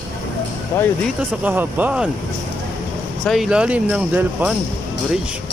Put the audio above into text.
Tayo dito sa kahabaan sa ilalim ng Delpan Bridge.